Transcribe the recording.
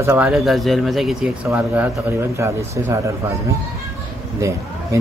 सवाल है, दर्ज ज़ैल में से किसी एक सवाल का तकरीबन 40 से 60 अल्फाज में दें।